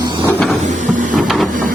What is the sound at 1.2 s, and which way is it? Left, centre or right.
Printer, centre.